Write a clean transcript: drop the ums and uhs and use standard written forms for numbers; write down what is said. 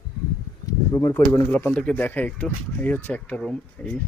রুমের পরিমাণগুলো আপনাদেরকে দেখাই একটু। এই হচ্ছে একটা রুম, এই।